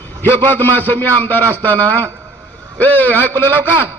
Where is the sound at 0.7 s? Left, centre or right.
Left.